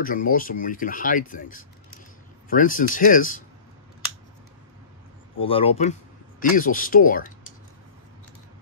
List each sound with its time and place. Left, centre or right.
0.0 s speech: left
5.4 s speech: centre